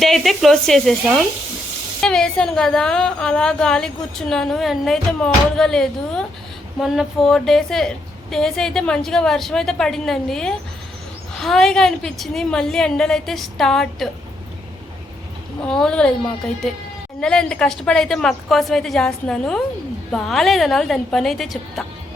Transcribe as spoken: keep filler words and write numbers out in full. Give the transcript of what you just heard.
అయితే క్లోజ్ చేసేసాం. వేసాను కదా, అలా గాలి కూర్చున్నాను. ఎండ అయితే మామూలుగా లేదు. మొన్న four days days అయితే మంచిగా వర్షం అయితే పడిందండి, హాయిగా అనిపించింది. మళ్ళీ ఎండలు అయితే స్టార్ట్, మామూలుగా లేదు మాకైతే ఎండలు. ఎంత కష్టపడి అయితే మక్క కోసం అయితే చేస్తున్నాను, బాగాలేదనాలి దాని పని అయితే చెప్తా.